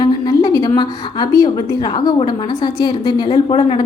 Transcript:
நல்ல விதமாக அபியை பற்றி ராகவோட மனசாட்சியாக இருந்து நிழல் போல நடந்து.